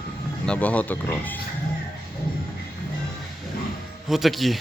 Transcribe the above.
Набагато краще. Отакі.